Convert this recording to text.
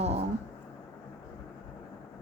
2.